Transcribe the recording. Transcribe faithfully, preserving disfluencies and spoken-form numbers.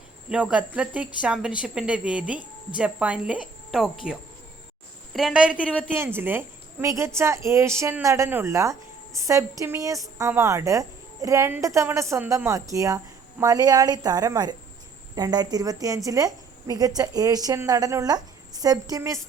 ലോക അത്ലറ്റിക് ചാമ്പ്യൻഷിപ്പിന്റെ വേദി ജപ്പാനിലെ ടോക്കിയോ. രണ്ടായിരത്തി ഇരുപത്തിയഞ്ചിലെ മികച്ച ഏഷ്യൻ നടനുള്ള സെപ്റ്റിമിയസ് അവാർഡ് രണ്ട് തവണ സ്വന്തമാക്കിയ മലയാളി താരമാര്? രണ്ടായിരത്തി ഇരുപത്തിയഞ്ചിലെ മികച്ച ഏഷ്യൻ നടനുള്ള സെപ്റ്റിമിയസ്.